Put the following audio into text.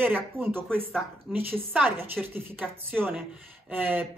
Avere appunto questa necessaria certificazione.